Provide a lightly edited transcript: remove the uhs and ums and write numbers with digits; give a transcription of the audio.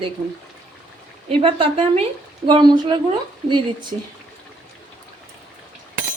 দেখুন, এবার তাতে আমি গরম মশলার গুঁড়ো দিয়ে দিচ্ছি।